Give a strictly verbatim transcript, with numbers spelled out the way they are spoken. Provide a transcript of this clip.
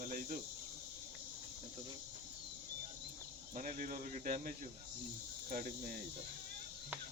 ಆಮೇಲೆ ಇದು ಎಂಥದ್ದು, ಮನೇಲಿರೋರಿಗೆ ಡ್ಯಾಮೇಜು ಕಡಿಮೆ ಇದೆ.